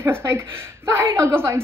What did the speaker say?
They're like, fine, I'll go find